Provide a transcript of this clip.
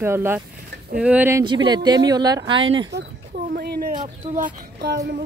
Öğrenci bile demiyorlar. Aynı. Bak, koma yine yaptılar. Karnımı.